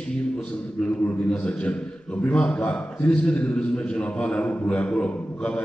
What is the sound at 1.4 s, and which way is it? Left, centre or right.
A man's voice, left.